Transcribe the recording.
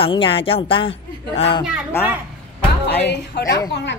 Tận nhà cho người ta. Đó. Hồi đó con làm.